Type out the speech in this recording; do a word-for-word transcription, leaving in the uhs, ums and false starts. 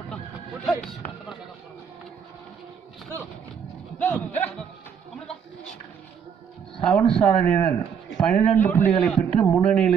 Seven star அணியினர் பன்னிரண்டு புள்ளிகளை பெற்று முன்னணியில்.